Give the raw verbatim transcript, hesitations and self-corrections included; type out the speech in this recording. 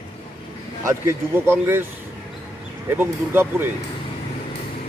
আজকে যুব কংগ্রেস এবং দুর্গাপুরে।